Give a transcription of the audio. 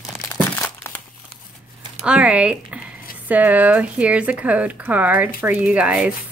All right, so here's a code card for you guys.